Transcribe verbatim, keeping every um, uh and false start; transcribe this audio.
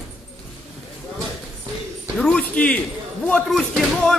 И ручки! Вот ручки, ноги.